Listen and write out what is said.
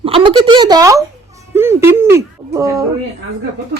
আমাকে দিয়ে দাও। বিম্মি। আজকে কত।